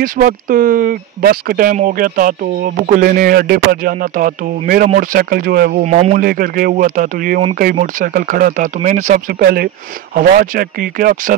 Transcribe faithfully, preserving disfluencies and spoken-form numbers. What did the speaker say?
इस वक्त बस का टाइम हो गया था, तो अबू को लेने अड्डे पर जाना था। तो मेरा मोटरसाइकिल जो है वो मामू लेकर गया हुआ था, तो ये उनका ही मोटरसाइकिल खड़ा था। तो मैंने सबसे पहले हवा चेक की कि अक्सर।